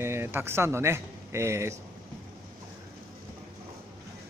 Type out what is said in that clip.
たくさんのね、